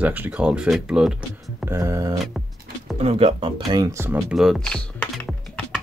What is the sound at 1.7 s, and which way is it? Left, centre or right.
Speech, right.